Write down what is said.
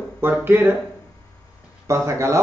cualquiera para sacar la